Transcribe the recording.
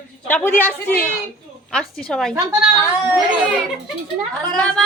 টাপুদি আসছি, আসছি সবাই।